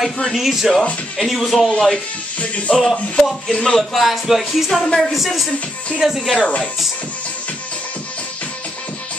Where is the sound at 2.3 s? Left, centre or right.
Left.